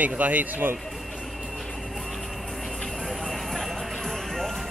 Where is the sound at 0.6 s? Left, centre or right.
Right.